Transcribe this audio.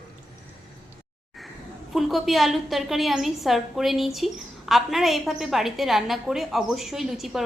ফুলকপি আলুর তরকারি আমি সার্ভ করে নিয়েছি। আপনারা এভাবে বাড়িতে রান্না করে অবশ্যই লুচি।